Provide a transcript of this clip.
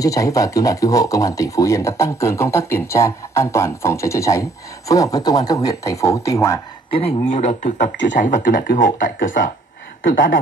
Chữa cháy và cứu nạn cứu hộ Công an tỉnh Phú Yên đã tăng cường công tác kiểm tra an toàn phòng cháy chữa cháy, phối hợp với công an các huyện, thành phố Tuy Hòa tiến hành nhiều đợt thực tập chữa cháy và cứu nạn cứu hộ tại cơ sở. Thượng tá Đào.